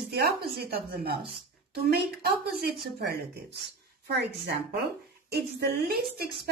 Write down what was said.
The opposite of the most to make opposite superlatives. For example, it's the least expensive.